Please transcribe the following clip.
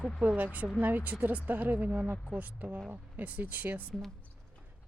Купила, якщо б навіть 400 гривень вона коштувала, якщо чесно.